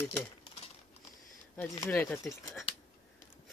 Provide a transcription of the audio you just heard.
て、アジフライ買ってきた。